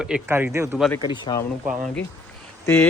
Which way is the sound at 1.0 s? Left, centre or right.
Centre.